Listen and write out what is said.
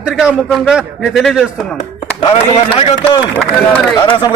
పత్రికా ముఖంగా నేను తెలియజేస్తున్నాను. నాయకత్వం.